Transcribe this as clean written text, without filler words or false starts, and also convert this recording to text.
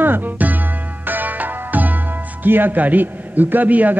月明かり浮かび上が。